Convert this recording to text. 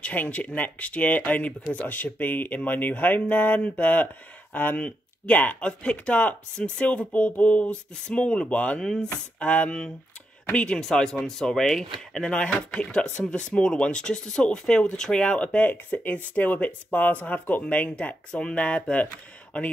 Change it next year, only because I should be in my new home then. But yeah, I've picked up some silver baubles, the smaller ones, medium-sized ones, sorry. And then I have picked up some of the smaller ones just to sort of fill the tree out a bit, because it is still a bit sparse. I have got main decks on there, but I need